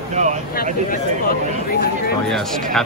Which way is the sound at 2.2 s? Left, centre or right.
Centre.